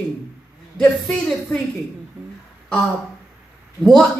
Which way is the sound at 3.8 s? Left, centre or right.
Centre.